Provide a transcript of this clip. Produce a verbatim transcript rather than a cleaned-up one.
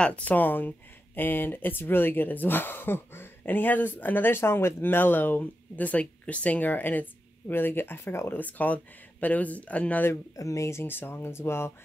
That song, and it's really good as well. And he has this, another song with Mello, this like singer, and it's really good. I forgot what it was called, but it was another amazing song as well.